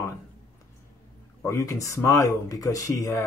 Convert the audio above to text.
Or you can smile because she